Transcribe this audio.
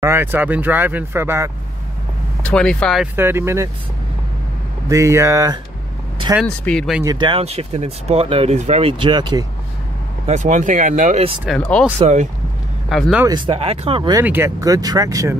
All right, so I've been driving for about 25, 30 minutes. The 10 speed when you're downshifting in sport mode is very jerky. That's one thing I noticed. And also, I've noticed that I can't really get good traction.